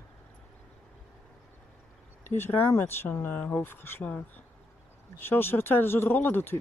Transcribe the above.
Die is raar met zijn hoofd geslagen. Zelfs tijdens het rollen doet hij.